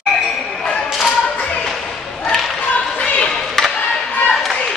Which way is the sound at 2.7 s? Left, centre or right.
Left.